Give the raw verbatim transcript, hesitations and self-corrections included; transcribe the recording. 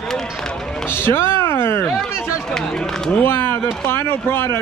Sharp! Wow, the final product.